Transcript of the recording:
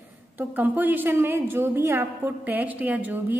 तो कंपोजिशन में जो भी आपको टेक्स्ट या जो भी